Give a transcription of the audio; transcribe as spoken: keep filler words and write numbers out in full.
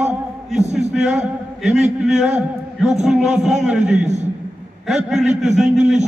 İşsizliğe, emekliliğe, yoksulluğa son vereceğiz. Hep birlikte zenginleşeceğiz.